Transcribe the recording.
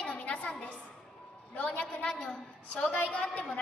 の皆さんです。老若男女、障害があっても。